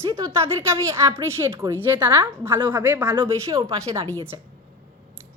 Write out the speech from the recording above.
তো তাদেরকে আমি অ্যাপ্রিসিয়েট করি যে তারা ভালোভাবে ভালোবেসে ওর পাশে দাঁড়িয়েছে।